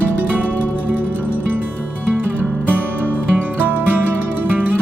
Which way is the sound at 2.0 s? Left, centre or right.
Right.